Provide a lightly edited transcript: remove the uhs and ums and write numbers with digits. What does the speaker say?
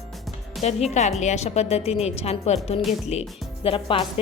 तर ही कारली अशा पद्धतीने छान परतून घेतली. जरा 5 ते